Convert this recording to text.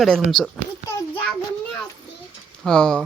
आहे तुमचं. हो.